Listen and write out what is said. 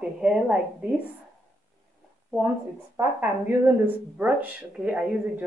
The hair like this. Once it's packed, I'm using this brush, okay? I use it just.